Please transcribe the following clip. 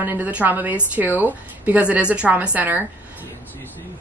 Into the trauma bays too, because it is a trauma center. TNCC.